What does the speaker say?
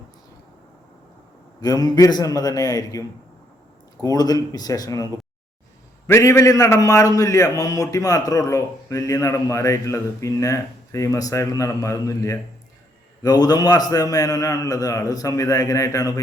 ഗംഭീര സിനിമ തന്നെയായിരിക്കും. കൂടുതൽ വിശേഷങ്ങൾ നമുക്ക്. വലിയ വലിയ നടന്മാരൊന്നുമില്ല, മമ്മൂട്ടി മാത്രമേ ഉള്ളൂ വലിയ നടന്മാരായിട്ടുള്ളത്. പിന്നെ ഫേമസ് ആയിട്ടുള്ള നടന്മാരൊന്നുമില്ല. ഗൗതം വാസുദേവ് മേനോനാണുള്ളത്. ആള് സംവിധായകനായിട്ടാണ്.